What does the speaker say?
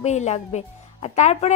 লাগবে। আর তারপরে।